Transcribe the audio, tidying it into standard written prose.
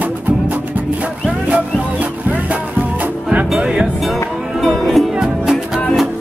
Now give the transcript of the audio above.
Turn up, no, turn down, no. Yes, sir.